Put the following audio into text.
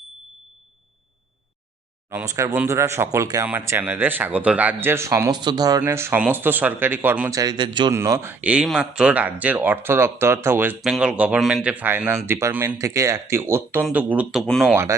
নমস্কার বন্ধুরা, সকলকে আমার চ্যানেলে স্বাগত। রাজ্যের সমস্ত ধরনের সমস্ত সরকারি কর্মচারীদের জন্য এইমাত্র রাজ্যের অর্থ দপ্তর অর্থাৎ ওয়েস্ট বেঙ্গল গভর্নমেন্টের ফাইন্যান্স ডিপার্টমেন্ট থেকে একটি অত্যন্ত গুরুত্বপূর্ণ অর্ডার।